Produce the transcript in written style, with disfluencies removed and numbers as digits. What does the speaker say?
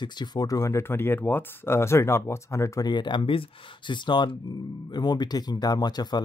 64 to 128 watts, sorry, not watts, 128 MBs. So it's not, it won't be taking that much of a